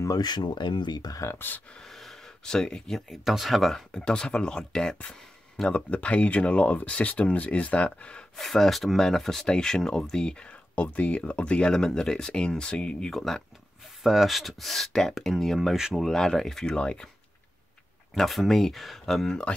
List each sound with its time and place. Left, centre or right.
1.3 s speech: left
1.7 s speech: centre
3.1 s speech: centre
3.9 s speech: centre
8.4 s speech: centre
13.1 s speech: centre
15.7 s speech: centre
16.0 s speech: centre
18.1 s speech: centre